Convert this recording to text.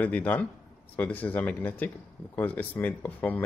Already done. So this is a magnetic because it's made from.